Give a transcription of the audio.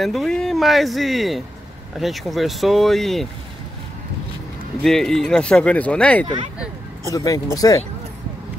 Ir, mas a gente conversou e nós se organizou, né, Ítalo? Tudo bem com você?